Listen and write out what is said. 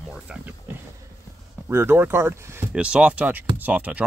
more effectively. Rear door card is soft touch, soft touch.